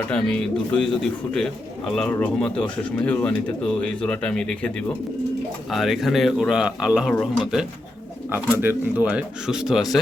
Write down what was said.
আমি দুটোই যদি ফুটে আল্লাহর রহমতে অশেষ মেহেরবানিতে, তো এই জোড়াটা আমি রেখে দিব। আর এখানে ওরা আল্লাহর রহমতে আপনাদের দোয়ায় সুস্থ আছে।